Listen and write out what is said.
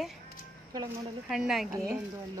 ಹಣ್ಣಾಗಿ.